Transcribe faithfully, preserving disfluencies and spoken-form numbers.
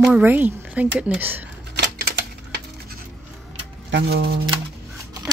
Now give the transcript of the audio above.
More rain, thank goodness. Tango.